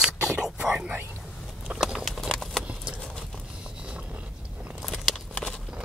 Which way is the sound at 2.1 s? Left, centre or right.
Centre.